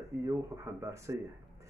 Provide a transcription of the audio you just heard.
Iyo wuxuu xambaarsan yahay.